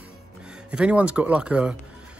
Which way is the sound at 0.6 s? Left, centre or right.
Centre.